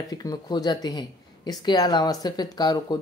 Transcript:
Traffic में खो जाते हैं। इसके अलावा सफ़ेद कारों को।